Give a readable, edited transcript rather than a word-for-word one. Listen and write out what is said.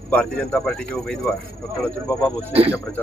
भारतीय जनता पार्टीचे उमेदवार डॉक्टर अतुलबाबा भोसले यांच्या प्रचार.